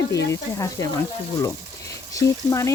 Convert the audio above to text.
দিয়ে দিচ্ছে হাঁসের মাংসগুলো। শীত মানে।